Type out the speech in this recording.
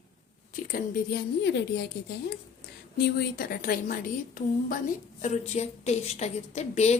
Chicken biryani ರೆಡಿಯಾಗಿದೆ. ನೀವು ಈ ಥರ ಟ್ರೈ ಮಾಡಿ, ತುಂಬಾ ರುಚಿಯಾಗಿ ಟೇಸ್ಟಾಗಿರುತ್ತೆ. ಬೇಗ.